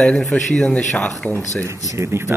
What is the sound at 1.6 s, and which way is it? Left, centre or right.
Speech, right.